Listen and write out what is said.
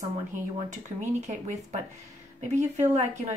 Someone here you want to communicate with, but maybe you feel like, you know,